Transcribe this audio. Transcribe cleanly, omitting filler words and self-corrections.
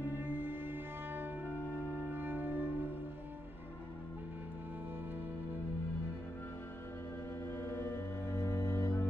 (no speech)